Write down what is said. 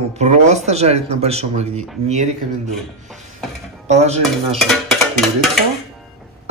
Просто жарить на большом огне не рекомендую. Положили нашу курицу.